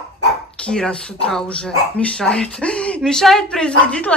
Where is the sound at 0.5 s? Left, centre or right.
Centre.